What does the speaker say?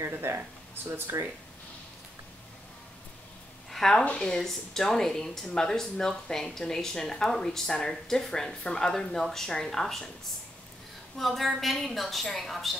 Here to there. So that's great. How is donating to Mother's Milk Bank Donation and Outreach Center different from other milk sharing options? Well, there are many milk sharing options.